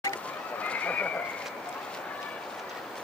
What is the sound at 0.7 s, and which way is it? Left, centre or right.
Horse, left.